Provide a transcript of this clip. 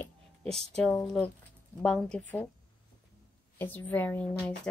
They still look bountiful. It's very nice.